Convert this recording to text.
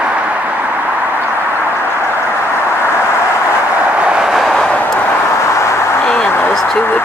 And those two would